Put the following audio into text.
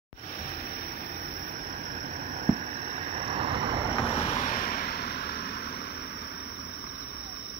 (no speech)